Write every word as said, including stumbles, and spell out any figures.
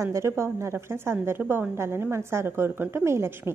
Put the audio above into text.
అందరూ బాగున్నారా ఫ్రెండ్స్? అందరూ బాగుండాలని మనసారా కోరుకుంటూ మీ లక్ష్మి.